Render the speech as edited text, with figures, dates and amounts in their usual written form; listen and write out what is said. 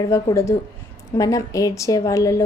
ఏడవకూడదు. మనం ఏడ్చే వాళ్ళలో.